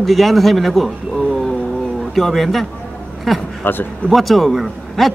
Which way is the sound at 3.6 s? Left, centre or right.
Left.